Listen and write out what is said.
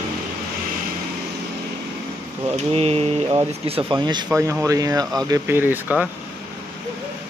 तो अभी आज इसकी सफाइयाँ शफाइयाँ हो रही हैं, आगे फिर इसका।